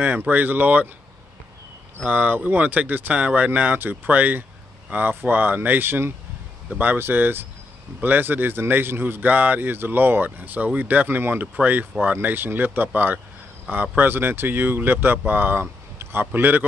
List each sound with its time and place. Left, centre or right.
0.2 s a man's voice: right
2.0 s a man's voice: right